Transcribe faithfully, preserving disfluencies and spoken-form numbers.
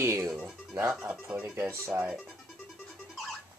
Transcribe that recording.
Not a pretty good sight.